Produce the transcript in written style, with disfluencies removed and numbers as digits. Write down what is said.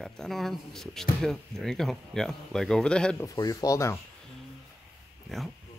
Grab that arm, switch the hip. There you go. Yeah, leg over the head before you fall down. Yeah.